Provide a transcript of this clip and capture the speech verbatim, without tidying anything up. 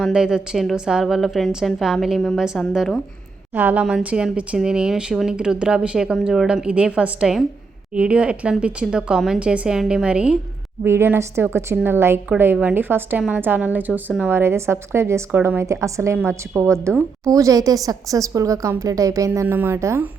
మంది అయితే వచ్చిండ్రు, సార్ వాళ్ళ friends and family members అందరూ. చాలా మంచిగా అనిపించింది. నేను శివునికి రుద్రాభిషేకం చూడడం ఇదే first time. Video ఎట్లా అనిపించిందో కామెంట్ చేసేయండి. మరి వీడియో నచ్చితే ఒక చిన్న లైక్ కూడా ఇవ్వండి. ఫస్ట్ టైం మన ఛానల్ని చూస్తున్న వారైతే సబ్స్క్రైబ్ చేసుకోవడం అయితే అసలే మర్చిపోవద్దు. పూజ అయితే సక్సెస్ఫుల్గా కంప్లీట్ అయిపోయిందన్నమాట.